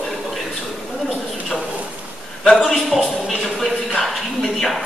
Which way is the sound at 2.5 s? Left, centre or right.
Centre.